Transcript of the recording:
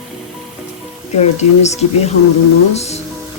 Gördüğünüz gibi hamurumuz.